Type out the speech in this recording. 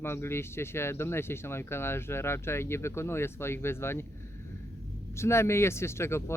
Mogliście się domyślić na moim kanale, że raczej nie wykonuję swoich wyzwań. Przynajmniej jest się z czego.